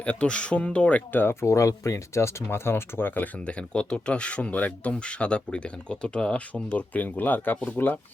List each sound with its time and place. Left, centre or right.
0.0 s speech: centre